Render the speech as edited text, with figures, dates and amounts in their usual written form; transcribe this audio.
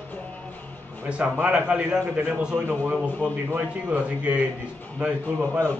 Con esa mala calidad que tenemos hoy no podemos continuar, chicos, así que una disculpa para